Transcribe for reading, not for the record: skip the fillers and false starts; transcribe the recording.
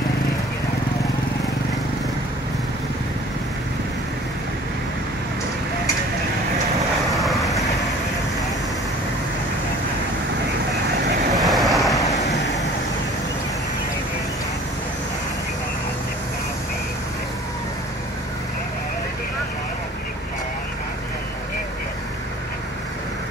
(no speech)